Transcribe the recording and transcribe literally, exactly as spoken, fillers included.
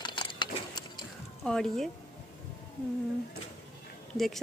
और ये देख।